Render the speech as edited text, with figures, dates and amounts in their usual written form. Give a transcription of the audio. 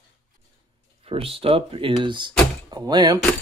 First up is a lamp.